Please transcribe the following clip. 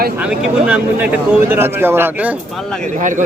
আমি কি বললাম, আমি একটা কবিতা। আজকে আবার হাটে? ভালো লাগে।